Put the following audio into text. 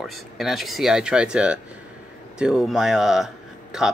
And as you can see, I tried to do my copy.